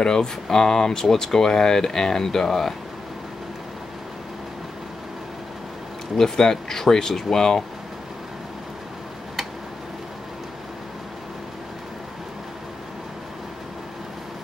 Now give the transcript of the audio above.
Of. So let's go ahead and lift that trace as well.